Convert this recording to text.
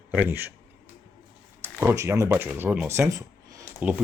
раніше. Коротше, я не бачу жодного сенсу лупити.